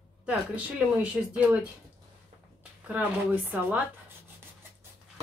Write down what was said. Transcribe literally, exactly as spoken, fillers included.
Так, решили мы еще сделать крабовый салат.